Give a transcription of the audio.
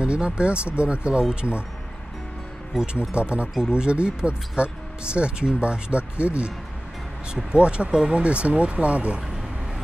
Ali na peça, dando aquela último tapa na coruja ali para ficar certinho embaixo daquele suporte. Agora vão descer no outro lado, ó.